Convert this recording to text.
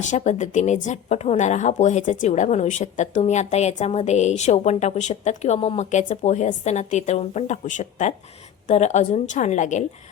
अशा पद्धतीने झटपट होणारा हा पोह्याचा चिवडा बनवू शकतात तुम्ही. आता याच्यामध्ये शेव पण टाकू शकतात किंवा मग मक्याचं पोहे असतं ना, ते तळून पण टाकू शकतात, तर अजून छान लागेल.